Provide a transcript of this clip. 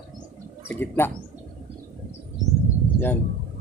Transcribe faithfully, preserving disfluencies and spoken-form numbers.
Sa gitna. Yan.